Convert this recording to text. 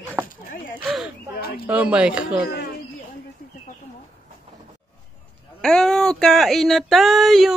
Oh my God. Oh, kain na tayo.